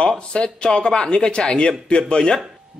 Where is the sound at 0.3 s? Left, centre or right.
Left.